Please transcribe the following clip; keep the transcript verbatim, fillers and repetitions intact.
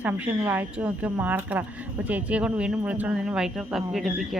സംശയം ഒന്ന് വായിച്ചു നോക്കിയോ മാർക്കറാ. അപ്പോൾ ചേച്ചിയെ കൊണ്ട് വീണ്ടും വിളിച്ചോണ്ട് നിന്നെ വൈറ്റർ തപ്പി എടുപ്പിക്കുക.